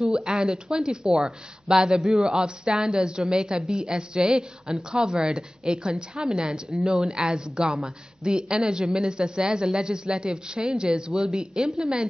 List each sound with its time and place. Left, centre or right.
0.0 s a woman's voice: centre